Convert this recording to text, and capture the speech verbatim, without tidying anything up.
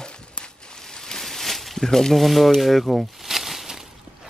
Hier gaat nog een dode egel.